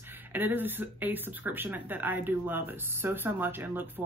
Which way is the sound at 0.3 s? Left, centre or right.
Centre.